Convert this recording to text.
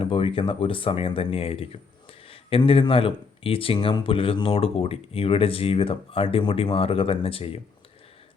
അനുഭവിക്കുന്ന ഒരു സമയം തന്നെയായിരിക്കും. എന്നിരുന്നാലും ഈ ചിങ്ങം പുലരുന്നതോടുകൂടി ഇവരുടെ ജീവിതം അടിമുടി മാറുക തന്നെ ചെയ്യും.